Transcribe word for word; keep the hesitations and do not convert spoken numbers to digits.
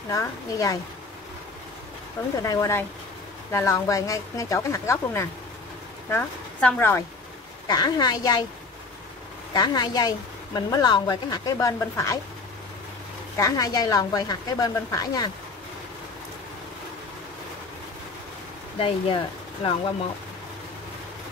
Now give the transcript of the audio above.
Đó, như vậy. Hướng từ đây qua đây là lòn về ngay ngay chỗ cái hạt gốc luôn nè. Đó, xong rồi cả hai dây, cả hai dây mình mới lòn về cái hạt cái bên bên phải. Cả hai dây lòn về hạt cái bên bên phải nha. Đây giờ lòn qua một.